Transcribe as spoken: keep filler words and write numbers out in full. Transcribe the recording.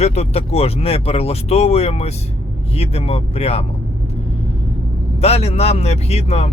Вже тут також не перелаштовуємось, їдемо прямо. Далі нам необхідно.